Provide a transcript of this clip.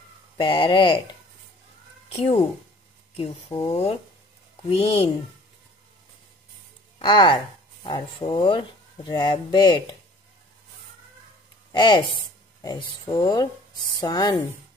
parrot. Q, Q for queen. R, R for rabbit. S, S for sun.